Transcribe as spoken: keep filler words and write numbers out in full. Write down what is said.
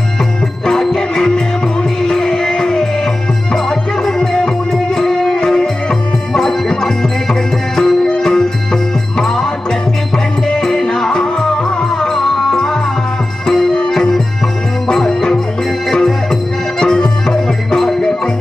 ராஜ்யம் என்ன முனியே, ராஜ்யம் என்ன முனியே, மார்க்கம் என்ன கண்ட மார்க்கத்தில் கண்டேனா. மார்க்கத்தில் கண்ட மறுபடி மார்க்கத்தில்.